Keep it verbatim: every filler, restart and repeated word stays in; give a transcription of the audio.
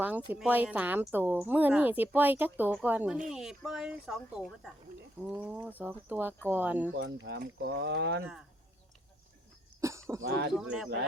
วังสิปล่อยสามตัวมื้อนี้สิปล่อยจักตัวก่อนนี่ มื้อนี้ปล่อยสองตัวก็จ้ะ โอ้สองตัวก่อน ก่อนถามก่อน จ้ะ ว่า สวงแล้ว ถือหลาย